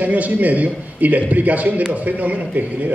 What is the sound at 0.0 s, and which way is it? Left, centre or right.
A man's voice, right.